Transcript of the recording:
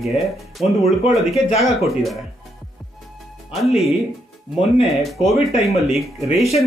ಒಂದು ಉಳ್ಕೊಳ್ಳೋದಕ್ಕೆ ಜಾಗ ಕೊಟ್ಟಿದ್ದಾರೆ. ಅಲ್ಲಿ ಮೊನ್ನೆ ಕೋವಿಡ್ ಟೈಮಲ್ಲಿ ರೇಷನ್.